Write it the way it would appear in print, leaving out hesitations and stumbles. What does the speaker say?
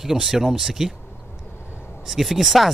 Que eu não sei o nome disso aqui. Isso aqui fica em